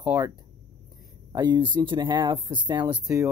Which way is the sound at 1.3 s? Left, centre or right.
Centre.